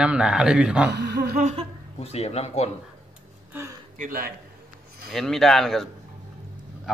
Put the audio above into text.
นำหน้าเลยพี่น้อง ผู้เสพนำก้น คิดไร เห็นมีด่านก็